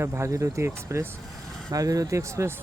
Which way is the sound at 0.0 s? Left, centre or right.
Right.